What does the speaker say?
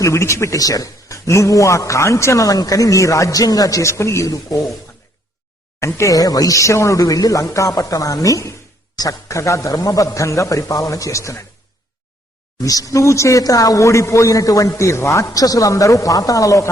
విడిచిపెట్టేశారు. నువ్వు ఆ కాంచన లంకని నీ రాజ్యంగా చేసుకుని ఏలుకో అన్నాడు. అంటే వైశ్రవణుడు వెళ్ళి లంకాపట్టణాన్ని చక్కగా ధర్మబద్ధంగా పరిపాలన చేస్తున్నాడు. విష్ణువు చేత ఓడిపోయినటువంటి రాక్షసులందరూ పాతాళలోకానికి.